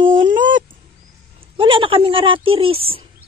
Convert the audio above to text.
Bunot. Wala na kaming aratiris.